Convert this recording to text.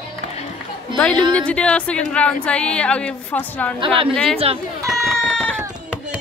दैलुङले जित्यो second round चाहिँ, अघि फर्स्ट राउन्ड। अब हामीले जित्छ।